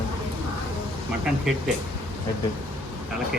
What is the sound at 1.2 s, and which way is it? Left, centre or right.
Speech, centre.